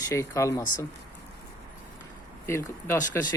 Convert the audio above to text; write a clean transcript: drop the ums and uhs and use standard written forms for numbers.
Şey kalmasın. Bir başka şey.